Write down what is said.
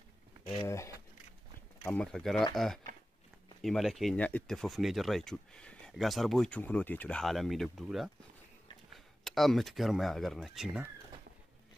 Amma ka gara imala keenya itti fufnee jirra jechuudha. Egaa sarboo jechuun kunooti jechuudha, haala miidhagduudha. በጣም የምትገርም ሀገር ነችና።